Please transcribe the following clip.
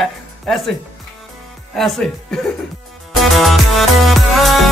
ऐसे ऐसे।